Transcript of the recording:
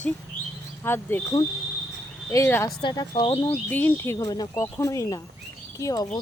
আর দেখুন, এই রাস্তাটা কোনো দিন ঠিক হবে না, কখনোই না। কি অবস্থা।